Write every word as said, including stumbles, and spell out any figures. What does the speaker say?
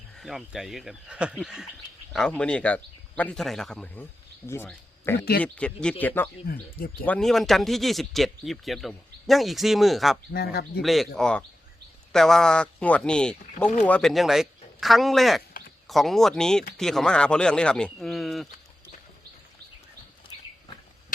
ยอมใจคือกัน เอามื้อนี้ก็วันที่เท่าไหร่แล้วครับมื้อนี้ยี่สิบแปดยี่สิบเจ็ดยี่สิบเจ็ดเนาะ อืมยี่สิบเจ็ด วันนี้วันจันทร์ที่ยี่สิบเจ็ด ยี่สิบเจ็ดแล้วบ่ ยังอีกสี่มื้อครับ แม่นครับ เลขออก แต่ว่างวดนี้บ่ฮู้ว่าเป็นยังไงครั้งแรกของงวดนี้ที่เขามาหาพอเรื่องนี่ครับนี่ อืม